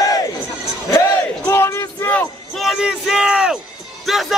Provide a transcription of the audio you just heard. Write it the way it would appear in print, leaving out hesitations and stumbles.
Ei, Coliseu, Coliseu!